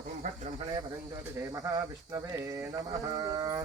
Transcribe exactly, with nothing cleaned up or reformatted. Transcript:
బ్రహ్మణే పరంజ్యోతిషే మహావిష్ణవే నమః.